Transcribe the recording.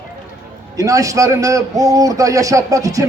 İnançlarını bu uğurda yaşatmak için.